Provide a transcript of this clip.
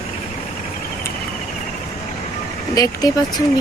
দেখতেই পাচ্ছেন।